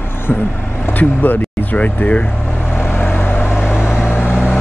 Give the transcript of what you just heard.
Two buddies right there.